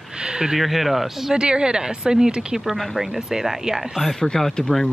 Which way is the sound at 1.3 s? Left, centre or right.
Right.